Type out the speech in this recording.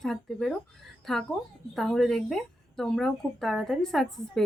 থাকতে পেরো, থাকো, তাহলে দেখবে তোমরাও খুব তাড়াতাড়ি সাকসেস পেয়ে।